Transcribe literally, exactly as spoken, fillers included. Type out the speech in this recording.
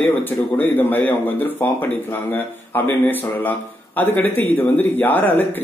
வச்சுட்டு கூட இதை மாதிரி அவங்க வந்து ஃபார்ம் பண்ணிக்கலாங்க அப்படின்னு சொல்லலாம். அதுக்கடுத்து இது வந்துட்டு யாரால